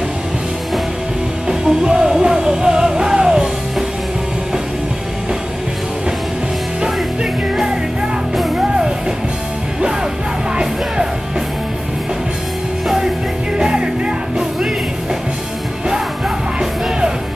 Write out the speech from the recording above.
Whoa, whoa, whoa, whoa. So you think you're heading off the road? Well, not like this. So you think you're heading down the league? Well, not like this.